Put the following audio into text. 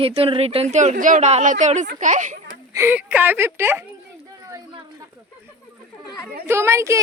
इथून रिटर्न तेवढं जेवढं आला तेवढंच. काय काय पिपटे, तू म्हण की.